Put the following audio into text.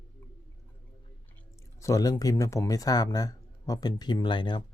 ส่วนเรื่องพิมพ์เนี่ยผมไม่ทราบนะ ว่าเป็นพิมพ์อะไรนะครับ